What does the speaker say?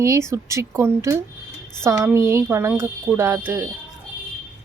சுற்றிக் கொண்டு சாமியை வணங்கக்கூடாது.